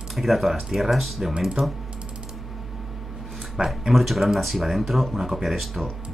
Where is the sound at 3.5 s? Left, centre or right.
Centre.